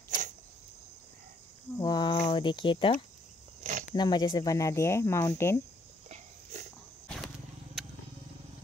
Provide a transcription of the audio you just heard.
वाह, देखिए तो इतना मजे से बना दिया है माउंटेन।